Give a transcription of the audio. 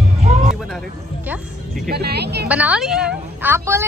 बना रहे क्या? ठीक है, बना लिए आप बोले।